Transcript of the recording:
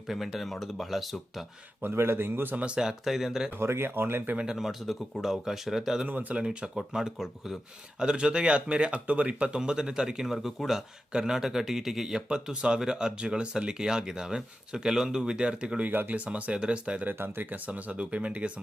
ಪೇಮೆಂಟನ್ನು ಮಾಡೋದು ಬಹಳ ಸೂಕ್ತ. ಒಂದು ವೇಳೆ ಅದು ಹಿಂಗೂ ಸಮಸ್ಯೆ ಆಗ್ತಾ ಇದೆ ಅಂದರೆ ಹೊರಗೆ ಆನ್ಲೈನ್ ಪೇಮೆಂಟನ್ನು ಮಾಡಿಸೋದಕ್ಕೂ ಕೂಡ ಅವಕಾಶ ಇರುತ್ತೆ. ಅದನ್ನು ಒಂದ್ಸಲ ನೀವು ಚೆಕ್ಔಟ್ ಮಾಡಿಕೊಳ್ಬಹುದು. ಅದರ ಜೊತೆಗೆ ಆತ್ಮೀಯರೇ, ಅಕ್ಟೋಬರ್ 29ನೇ ತಾರೀಕಿನವರೆಗೂ ಕೂಡ ಕರ್ನಾಟಕ ಟಿಇಟಿಗೆ 70,000 ಅರ್ಜಿಗಳು ಸಲ್ಲಿಕೆಯಾಗಿದ್ದಾವೆ. ಸೊ ಕೆಲವೊಂದು ವಿದ್ಯಾರ್ಥಿಗಳು ಈಗಾಗಲೇ ಸಮಸ್ಯೆ ಎದುರಿಸ್ತಾ ಇದ್ದಾರೆ, ತಾಂತ್ರಿಕ ಸಮಸ್ಯೆ, ಅದು ಪೇಮೆಂಟ್ಗೆ.